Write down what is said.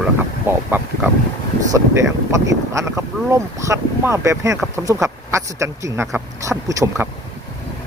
แล้วครับ บ่าวปั๊บกับแสดงปาฏิหาริย์นะครับ ลมพัดมาแบบแฮงครับท่านผู้ชมครับ อัศจรรย์จริงนะครับ ท่านผู้ชมครับ